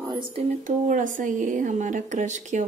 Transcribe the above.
और इस पे मैं थोड़ा सा ये हमारा क्रश किया।